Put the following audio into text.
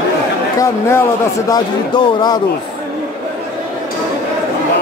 Canela da cidade de Dourados.